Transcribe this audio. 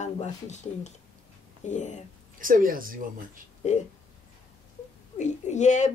Ngibafihlile. Yebo. Sebuyaziwa manje. Yebo.